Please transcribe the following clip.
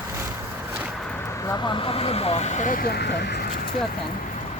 แล้วพรก็ไม่ได้บอกจะได้เตรียมแขนเสื้อแขน